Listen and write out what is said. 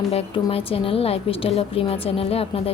Back to my channel lifestyle of Rima চ্যানেলে আপনাদের।